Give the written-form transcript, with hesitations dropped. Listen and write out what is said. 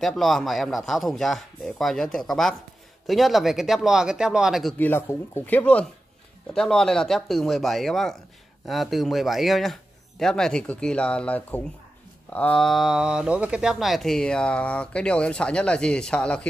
Tép loa mà em đã tháo thùng ra để qua giới thiệu các bác. Thứ nhất là về cái tép loa này cực kỳ là khủng khiếp luôn. Cái tép loa này là tép từ 17 các bác, từ 17 thôi nhá. Tép này thì cực kỳ là khủng. Đối với cái tép này thì cái điều em sợ nhất là gì? Sợ là khi